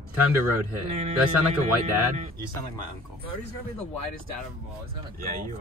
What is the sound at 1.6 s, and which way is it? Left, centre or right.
Speech, right.